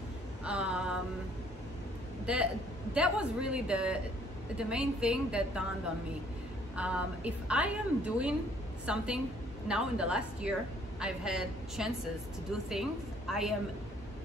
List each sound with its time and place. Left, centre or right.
0.5 s a sound: centre
2.2 s a woman's voice: centre
6.8 s a woman's voice: centre